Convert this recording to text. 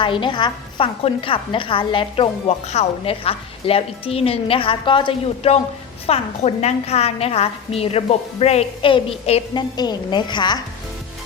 นะคะ ฝั่งคนขับนะคะ และตรงหัวเข่านะคะ แล้วอีกที่หนึ่งนะคะก็จะอยู่ตรงฝั่งคนนั่งข้างนะคะ มีระบบเบรก ABS นั่นเองนะคะ